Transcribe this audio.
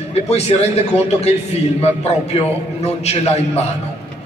E poi si rende conto che il film proprio non ce l'ha in mano.